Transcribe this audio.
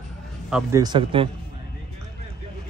आप देख सकते हैं।